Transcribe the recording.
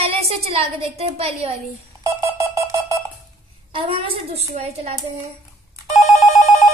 पहले इसे चला के देखते हैं, पहली वाली। अब हम इसे दूसरी वाली चलाते हैं।